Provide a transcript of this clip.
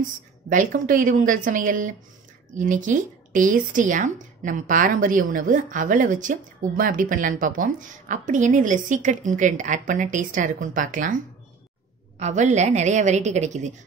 Welcome to இது உங்கள் சமையல். இன்னைக்கு டேஸ்டியாக நம்ம பாரம்பரிய உணவு அவலை வச்சு உப்புமா எப்படி பண்ணலான்னு பார்ப்போம். அப்படி என்ன இதில் secret ingredient add பண்ண டேஸ்ட்டாக இருக்கும்னு பார்க்கலாம். அவலில் நிறைய வெரைட்டி கிடைக்குது.